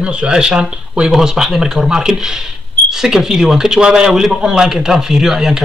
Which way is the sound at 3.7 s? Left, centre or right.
Right.